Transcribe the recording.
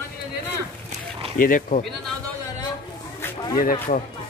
ये देखो, ये देखो।